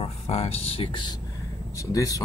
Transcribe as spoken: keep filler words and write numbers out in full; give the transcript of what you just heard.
Five, six. So this one.